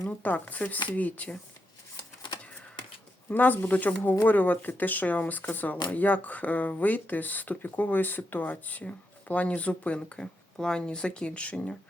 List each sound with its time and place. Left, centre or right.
0.2 s speech: left
3.2 s speech: left